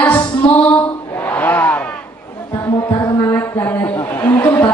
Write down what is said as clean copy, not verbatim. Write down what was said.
Asmo. Modar semangat banget. Untung.